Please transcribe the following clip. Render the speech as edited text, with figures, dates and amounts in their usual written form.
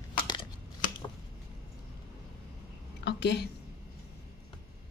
Oke.